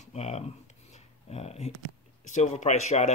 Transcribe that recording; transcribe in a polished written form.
Silver price shot